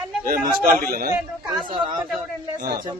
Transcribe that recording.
ఏ మున్సిపాలిటీలోనా? కాలు మొక్కుతుంటే కూడా ఏం లేదు సార్.